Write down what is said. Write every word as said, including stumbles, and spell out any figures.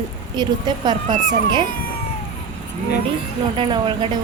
ಇರುತ್ತೆ ಪರ್ ಪರ್ಸನ್ಗೆ. ನೋಡಿ, ನೋಡೋಣ ಒಳಗಡೆ.